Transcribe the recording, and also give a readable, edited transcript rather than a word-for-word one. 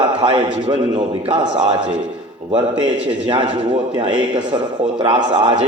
થાય જીવનનો વિકાસ આજે. વર્તે છે જ્યાં જુઓ ત્યાં એક સરખો ત્રાસ આજે.